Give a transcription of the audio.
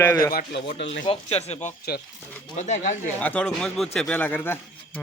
બાટલો, બોટલ નહીં. પોકચર છે, પોકચર. આ થોડુંક મજબૂત છે પેલા કરતા.